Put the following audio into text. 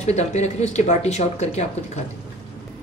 पे दम पे रख रही हूँ, उसके बाद डिश आउट करके आपको दिखाती हूँ।